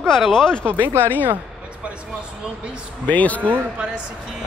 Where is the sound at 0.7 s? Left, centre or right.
Right.